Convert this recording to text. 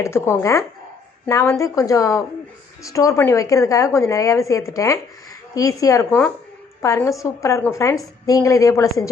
எடுத்துக்கோங்க. நான் வந்து கொஞ்சம் ஸ்டோர் பண்ணி வைக்கிறதுக்காக கொஞ்சம் நிறையாவே சேர்த்துட்டேன். ஈஸியாக இருக்கும் பாருங்கள், சூப்பராக இருக்கும் ஃப்ரெண்ட்ஸ். நீங்களும் இதே போல் செஞ்சு.